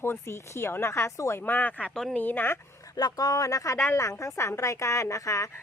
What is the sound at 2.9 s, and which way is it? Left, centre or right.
A woman's voice, left.